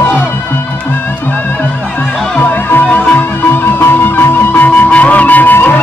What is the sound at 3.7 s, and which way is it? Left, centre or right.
Music, left.